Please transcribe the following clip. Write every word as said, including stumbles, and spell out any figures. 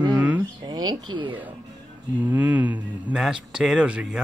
Mm. Thank you. Mmm, mashed potatoes are yummy.